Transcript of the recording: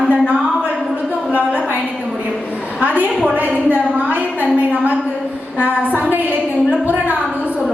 அந்த நாவல் முழுக்க உங்களால் பயணிக்க முடியும். அதே போல இந்த மாயத்தன்மை நமக்கு சங்க இலக்கியங்கள புறநானூறு சொல்லுவோம்.